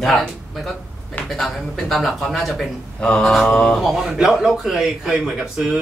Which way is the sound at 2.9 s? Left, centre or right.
Centre.